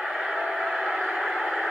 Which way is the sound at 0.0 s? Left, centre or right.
Centre.